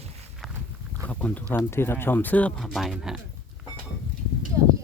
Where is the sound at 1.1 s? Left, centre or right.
Centre.